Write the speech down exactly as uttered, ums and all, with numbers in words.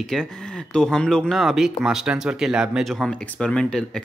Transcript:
ठीक है, तो हम लोग ना अभी मास ट्रांसफ़र के लैब में जो हम एक्सपेरिमेंटल।